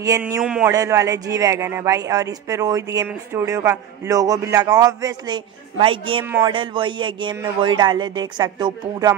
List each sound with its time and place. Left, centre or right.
0.0 s speech: centre
0.4 s speech: centre